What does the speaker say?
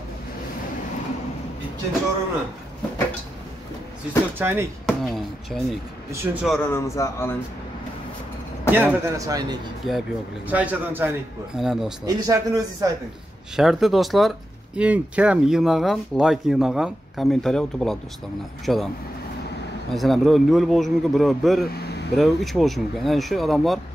Ikkinchi o'rinni. Свисток chaynik. Ha, chaynik. Uchinchi o'rinimizni oling. Yana bir dana chaynik. Gap yo'q lekin. Choy ichadigan chaynik bu. Ana do'stlar. Endi shartini o'zingiz ayting. Sharti do'stlar, eng kam yig'nagan, like yig'nagan kommentariya o'tib oladi do'stlar, mana 3 odam. Masalan, birov 0 bo'lishi mumkin, birov 1, birov 3 bo'lishi mumkin. Ana shu odamlar.